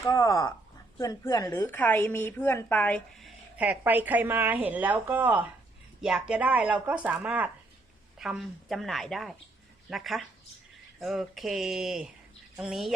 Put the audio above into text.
ก็เพื่อนๆหรือใครมีเพื่อนไป แขกไปใครมาเห็นแล้วก็อยากจะได้เราก็สามารถ ทำจำหน่ายได้ นะคะ โอเค ตรงนี้